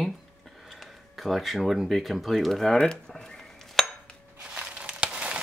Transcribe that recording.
Collection wouldn't be complete without it.